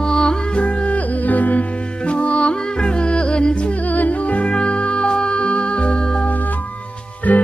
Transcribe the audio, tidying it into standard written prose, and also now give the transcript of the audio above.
อมรื่นหอมรื่นชื่นอุรา